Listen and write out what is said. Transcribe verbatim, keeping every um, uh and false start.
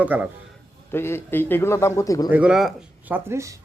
Colour. তো এই- এই এগুলোর দাম কত এগুলো? এগুলা সাতত্রিশ।